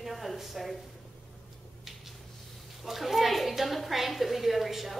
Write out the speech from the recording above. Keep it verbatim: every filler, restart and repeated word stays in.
You know how to start. What comes next? We've done the prank that we do every show.